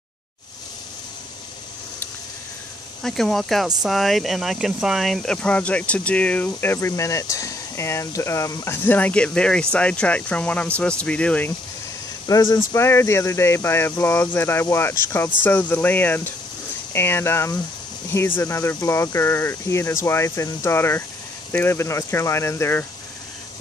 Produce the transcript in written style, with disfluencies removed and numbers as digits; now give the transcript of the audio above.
I can walk outside and I can find a project to do every minute, and then I get very sidetracked from what I'm supposed to be doing. But I was inspired the other day by a vlog that I watched called Sow the Land, and he's another vlogger. He and his wife and daughter, they live in North Carolina, and they're